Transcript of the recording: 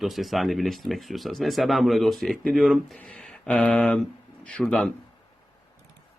Dosyası haline birleştirmek istiyorsanız. Mesela ben buraya dosya ekle diyorum. Şuradan.